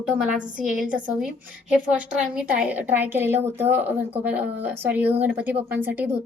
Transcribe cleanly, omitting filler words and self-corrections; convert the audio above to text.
मला जसं येईल तसं मी हे फर्स्ट ट्राय मी ट्राय ट्राय केलेलं होतं व्यंकोबा, सॉरी, गणपती बाप्पांसाठी.